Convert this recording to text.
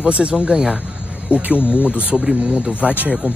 Vocês vão ganhar, o que o mundo sobre mundo vai te recompensar.